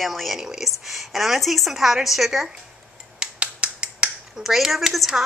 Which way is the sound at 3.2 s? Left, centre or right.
Centre.